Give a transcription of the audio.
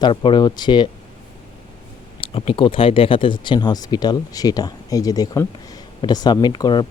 তারপরে হচ্ছে আপনি কোথায় দেখাতে যাচ্ছেন হসপিটাল সেটা, এই যে দেখুন, এটা সাবমিট করার।